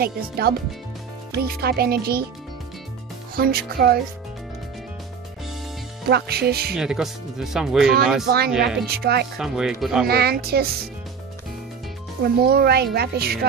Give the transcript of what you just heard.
Take this dub. Leaf type energy. Honchkrow. Bruxish. Yeah, they got there's some really nice. Carnivine Rapid Strike. Some really good artwork. Mantis. Remoraid Rapid Strike.